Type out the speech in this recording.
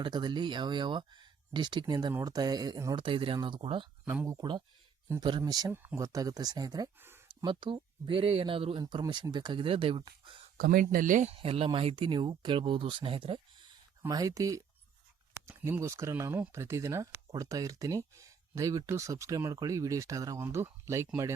ಕರ್ನಾಟಕದಲ್ಲಿ ಯಾವ ಯಾವ ಡಿಸ್ಟಿಕ್ನಿಂದ ನೋಡ್ತಾ ನೋಡ್ತಾ ಇದ್ದೀರಿ ಅನ್ನೋದು ಕೂಡ ನಮಗೂ ಕೂಡ ಇನ್ಫಾರ್ಮೇಷನ್ ಗೊತ್ತಾಗುತ್ತೆ ಸ್ನೇಹಿತರೆ. ಮತ್ತು ಬೇರೆ ಏನಾದರೂ ಇನ್ಫಾರ್ಮೇಷನ್ ಬೇಕಾಗಿದ್ದರೆ ದಯವಿಟ್ಟು ಕಮೆಂಟ್ನಲ್ಲೇ ಎಲ್ಲ ಮಾಹಿತಿ ನೀವು ಕೇಳ್ಬೋದು ಸ್ನೇಹಿತರೆ. ಮಾಹಿತಿ ನಿಮಗೋಸ್ಕರ ನಾನು ಪ್ರತಿದಿನ ಕೊಡ್ತಾ ಇರ್ತೀನಿ. ದಯವಿಟ್ಟು ಸಬ್ಸ್ಕ್ರೈಬ್ ಮಾಡ್ಕೊಳ್ಳಿ. ವಿಡಿಯೋ ಇಷ್ಟ ಆದರೆ ಒಂದು ಲೈಕ್ ಮಾಡಿ.